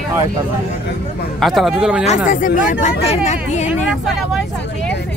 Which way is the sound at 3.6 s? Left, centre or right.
Centre.